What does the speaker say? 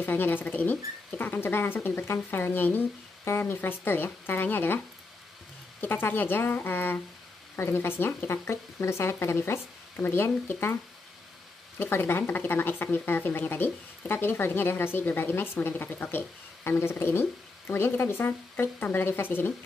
Filenya adalah seperti ini. Kita akan coba langsung inputkan filenya ini ke Mi Flash Tool ya. Caranya adalah kita cari aja folder Mi Flash-nya, kita klik menu select pada Mi Flash, kemudian kita klik folder bahan tempat kita mau ekstrak firmware-nya tadi. Kita pilih foldernya adalah Rossi Global Image, kemudian kita klik OK. Akan muncul seperti ini. Kemudian kita bisa klik tombol refresh di sini.